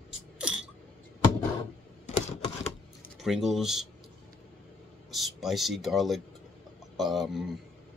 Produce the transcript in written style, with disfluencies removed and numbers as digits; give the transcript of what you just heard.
Pringles spicy garlic.